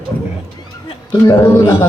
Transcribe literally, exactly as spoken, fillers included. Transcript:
तुम्ही बोलू नका.